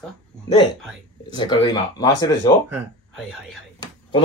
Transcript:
で、はい。せっかく今回してるでしょ？はい。はいはいはい。この